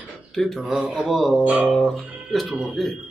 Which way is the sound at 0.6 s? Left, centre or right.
Centre.